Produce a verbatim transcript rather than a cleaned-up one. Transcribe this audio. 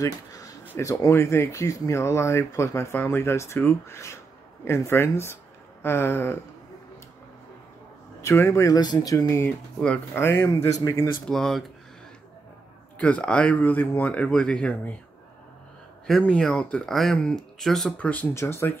It's the only thing that keeps me alive, plus my family does too, and friends. Uh, to anybody listening to me, look, I am just making this blog because I really want everybody to hear me. Hear me out that I am just a person just like